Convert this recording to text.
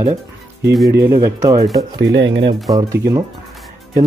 ഈ വീഡിയോയിൽ വ്യക്തമായിട്ട് റിലേ എങ്ങനെ പ്രവർത്തിക്കുന്നു.